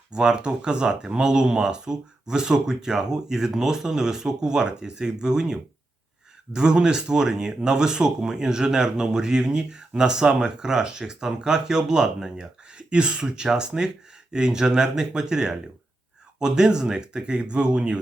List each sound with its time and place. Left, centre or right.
0.1 s speech: centre